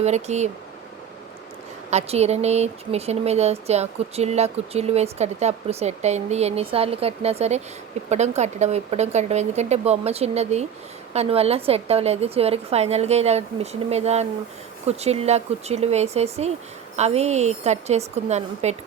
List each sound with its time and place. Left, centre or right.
0.0 s speech: right
1.9 s speech: right